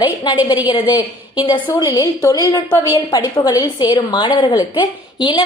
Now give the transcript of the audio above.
நடைபெறுகிறது. இந்த சூழலில் தொழில்நுட்பவியல் படிப்புகளில் சேரும் மாணவர்களுக்கு.